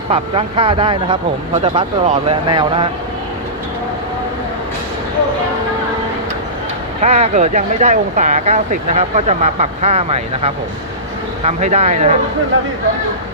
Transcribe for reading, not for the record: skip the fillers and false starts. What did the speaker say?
ปรับตั้งค่าได้นะครับผมเราจะบัสตลอดเลยแนวนะฮะ ถ้าเกิดยังไม่ได้องศา 90 นะครับ ก็จะมาปรับค่าใหม่นะครับผม ทำให้ได้นะฮะ ขึ้นแล้วพี่